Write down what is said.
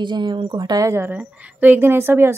हैं उनको हटाया जा रहा है। तो एक दिन ऐसा भी आ